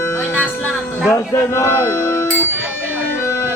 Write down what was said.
ওই নাচলা না তো। 10-এ 9।